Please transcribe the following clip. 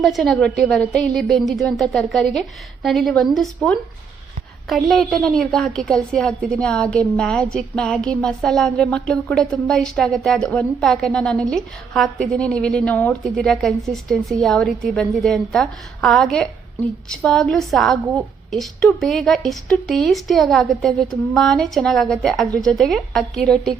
ಚೆನ್ನಾಗಿ ರೊಟ್ಟಿ ಬರುತ್ತೆ. ಇಲ್ಲಿ ಬೆಂದಿದ್ವಂಥ ತರಕಾರಿಗೆ ನಾನಿಲ್ಲಿ ಒಂದು ಸ್ಪೂನ್ ಕಡಲೆ ಹಿಟ್ಟನ್ನು ನೀರಿಗೆ ಹಾಕಿ ಕಲಸಿ ಹಾಕ್ತಿದ್ದೀನಿ. ಹಾಗೆ ಮ್ಯಾಜಿಕ್ ಮ್ಯಾಗಿ ಮಸಾಲ ಅಂದರೆ ಮಕ್ಳಿಗೂ ಕೂಡ ತುಂಬ ಇಷ್ಟ ಆಗುತ್ತೆ. ಅದು ಒಂದು ಪ್ಯಾಕನ್ನು ನಾನಿಲ್ಲಿ ಹಾಕ್ತಿದ್ದೀನಿ. ನೀವಿಲ್ಲಿ ನೋಡ್ತಿದ್ದೀರಾ ಕನ್ಸಿಸ್ಟೆನ್ಸಿ ಯಾವ ರೀತಿ ಬಂದಿದೆ ಅಂತ. ಹಾಗೆ ನಿಜವಾಗ್ಲೂ ಸಾಗು ಎಷ್ಟು ಬೇಗ ಎಷ್ಟು ಟೇಸ್ಟಿಯಾಗಿ ಆಗುತ್ತೆ ಅಂದರೆ ತುಂಬಾ ಚೆನ್ನಾಗಾಗುತ್ತೆ. ಅದ್ರ ಜೊತೆಗೆ ಅಕ್ಕಿ ರೊಟ್ಟಿ.